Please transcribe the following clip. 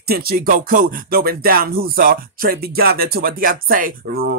Tenchi Goku throwing down who's all Treviana to a Diante.